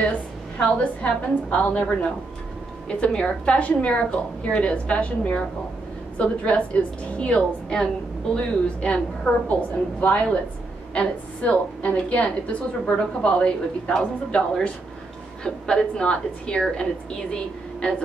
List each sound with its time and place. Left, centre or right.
0.6 s a woman's voice: left
15.4 s a woman's voice: centre